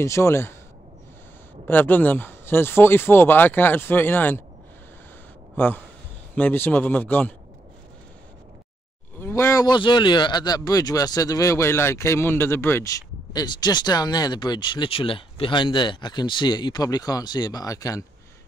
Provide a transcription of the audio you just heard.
Surely. But I've done them. So there's 44, but I counted 39. Well, maybe some of them have gone. Where I was earlier at that bridge where I said the railway line came under the bridge, it's just down there, the bridge, literally, behind there. I can see it. You probably can't see it, but I can.